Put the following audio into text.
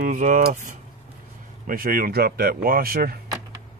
Screws off. Make sure you don't drop that washer.